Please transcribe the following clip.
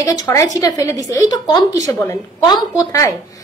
ছড়ায় ছিটা ফেলে দিছে, এইটা কম কিসে বলেন? কম কোথায়?